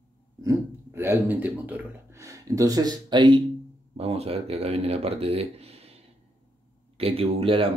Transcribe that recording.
Realmente Motorola. Entonces ahí vamos a ver que acá viene la parte de que hay que googlear.